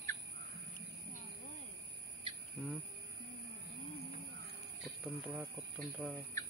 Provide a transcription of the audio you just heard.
కొట్టండ్రా కొట్టండ్రా.